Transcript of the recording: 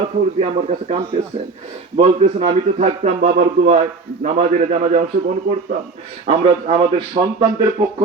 দিয়ে আমার কাছে কাঁদতেছেন, বলতেছেন আমি তো থাকতাম বাবার দোয়ায় নামাজের জানাজা অংশগ্রহণ করতাম, আমরা আমাদের সন্তানদের পক্ষ।